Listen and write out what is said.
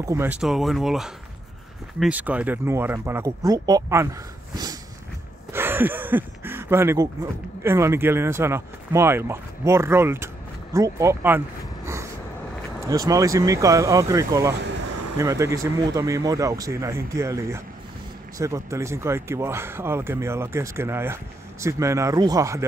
Joku meistä on voinut olla misguided nuorempana kuin Ruoan. Vähän niin kuin englanninkielinen sana maailma. World. Ruoan. Jos mä olisin Mikael Agricola, niin mä tekisin muutamia modauksia näihin kieliin ja sekoittelisin kaikki vaan alkemialla keskenään ja sit me enää.